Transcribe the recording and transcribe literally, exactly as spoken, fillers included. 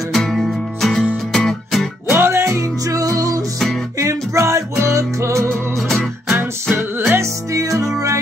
What angels in bright work clothes and celestial.